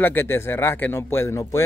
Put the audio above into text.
La que te cerrás, que no puedo y no puedo.